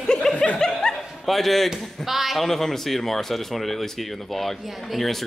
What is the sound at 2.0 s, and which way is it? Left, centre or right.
Speech, centre.